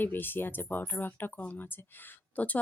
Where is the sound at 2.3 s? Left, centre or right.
Left.